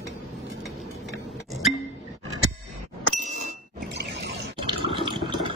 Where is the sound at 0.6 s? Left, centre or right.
Centre.